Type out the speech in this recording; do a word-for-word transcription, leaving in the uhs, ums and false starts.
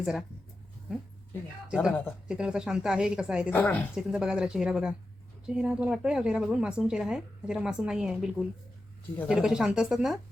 जरा. हं? ठीक आहे, झालं ना आता? चेतन कसा शांत आहे की कसा आहे ते? चेतनचा बघा जरा चेहरा बघा. चेहरा तुम्हाला वाटतोय हा चेहरा बघून मासूम चेहरा आहे? हा चेहरा मासूम नाही आहे बिलकुल. ठीक आहे. जे लोक असे शांत असतात ना.